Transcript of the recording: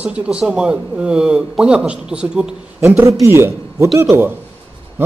Это самое, понятно, что, так сказать, вот энтропия вот этого,